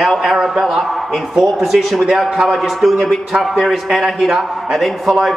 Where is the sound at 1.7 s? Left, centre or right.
Centre.